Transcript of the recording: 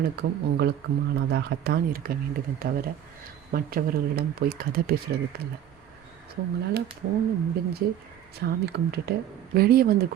உங்களுக்குமானதாகத்தான் இருக்க வேண்டுமே தவிர மற்றவர்களிடம் போய் கதை பேசுகிறதுக்கு இல்லை. ஸோ உங்களால் போன முடிஞ்சு சாமி கும்பிட்டுட்டு வெளியே வந்து.